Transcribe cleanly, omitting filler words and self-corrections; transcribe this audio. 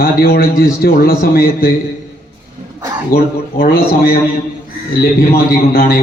Cardiologist ഉള്ള സമയത്ത് ഉള്ള സമയം ലഭ്യമാക്കിക്കൊണ്ടാണ്.